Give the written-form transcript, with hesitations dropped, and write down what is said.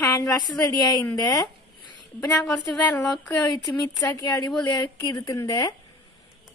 Hand wash ready ആയിട്ടുണ്ട്. ഇപ്പൊ ഞാൻ കുറച്ച് വെള്ളമൊക്കെ ഒഴിച്ച് മിക്സാക്കി അടിപൊളിയാക്കി എടുത്തിട്ടുണ്ട്.